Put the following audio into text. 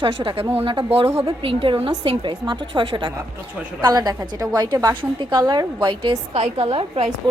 600 টাকা এবং ওনাটা বড় হবে, প্রিন্টের ওনা, সেম প্রাইস, মাত্র 600 টাকা। মাত্র 600 টাকা। কালার দেখাচ্ছে, এটা হোয়াইটে বাসন্তী কালার, হোয়াইটে sky colour, price.